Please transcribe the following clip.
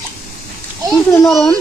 ফুলকপি নরম।